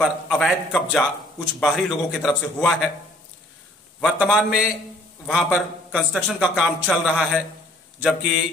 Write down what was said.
पर अवैध कब्जा कुछ बाहरी लोगों की तरफ से हुआ है। वर्तमान में वहां पर कंस्ट्रक्शन का काम चल रहा है, जबकि।